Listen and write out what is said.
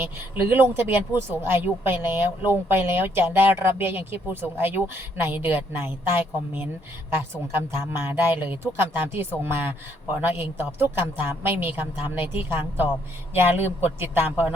หรือลงทะเบียนผู้สูงอายุไปแล้ว ลงไปแล้วจะได้รับเบี้ยยังชีพผู้สูงอายุในเดือนไหนใต้คอมเมนต์ค่ะส่งคำถามมาได้เลย ทุกคำถามที่ส่งมาผอ.น้อยเองตอบทุกคำถามไม่มีคำถามในที่ค้างตอบ อย่าลืมกดติดตามผอ.